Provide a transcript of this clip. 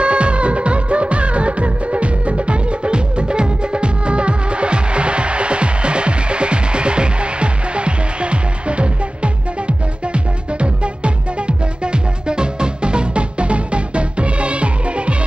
మధుమాసం కనిపించదా.